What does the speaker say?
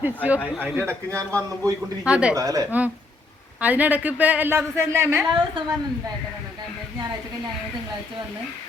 അതിന്റെ ഇടയ്ക്ക് ഞാൻ വന്നു പോയിക്കൊണ്ടിരിക്കുന്നു അല്ലേ? അതിനിടക്ക് ഇപ്പൊ എല്ലാ ദിവസവും അല്ലേ അമ്മേ? എല്ലാ ദിവസവും വന്നിട്ടുണ്ടായിട്ട് ഞായറാഴ്ച കല്യാണം, തിങ്കളാഴ്ച വന്ന്.